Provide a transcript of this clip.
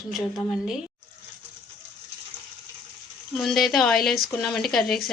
చూద్దామండి. ముందైతే ఆయిల్ వేసుకున్నామండి కర్రీకి.